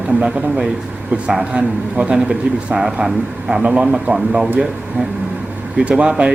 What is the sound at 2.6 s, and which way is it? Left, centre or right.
Speech, centre.